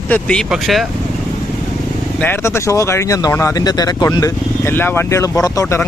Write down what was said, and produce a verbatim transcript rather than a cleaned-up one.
എത്തി. പക്ഷേ നേരത്തെ ഷോ കഴിഞ്ഞെന്ന് തോന്നുന്നു, അതിന്റെ തിരക്കുണ്ട്. എല്ലാ വണ്ടികളും പുറത്തോട്ട്.